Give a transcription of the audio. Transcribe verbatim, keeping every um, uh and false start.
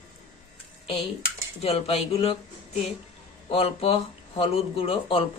এই জলপাইগুলোতে অল্প হলুদ গুঁড়ো, অল্প।